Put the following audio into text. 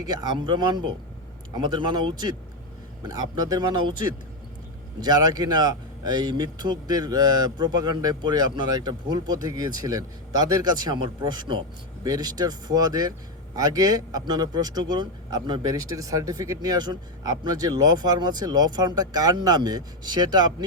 কি আমরা মানব? আমাদের মানা উচিত? মানে আপনাদের মানা উচিত? যারা কিনা এই মিথ্যুকদের প্রোপাগান্ডায় পড়ে আপনারা একটা ভুল পথে গিয়েছিলেন, তাদের কাছে আমার প্রশ্ন, ব্যারিস্টার ফুয়াদের আগে আপনারা প্রশ্ন করুন, আপনার ব্যারিস্টারি সার্টিফিকেট নিয়ে আসুন, আপনার যে ল ফার্ম আছে, ল ফার্মটা কার নামে সেটা আপনি।